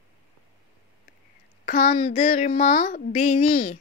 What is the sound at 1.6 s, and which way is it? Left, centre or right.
A child's voice, left.